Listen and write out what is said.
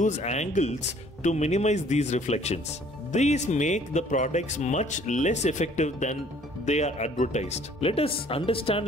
Use angles to minimize these reflections. These make the products much less effective than they are advertised. Let us understand.